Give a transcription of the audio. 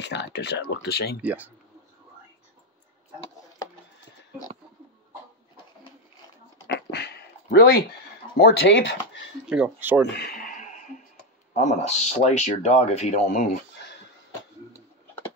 Does that look the same? Yes. Really? More tape? Here you go. Sword. I'm gonna slice your dog if he don't move.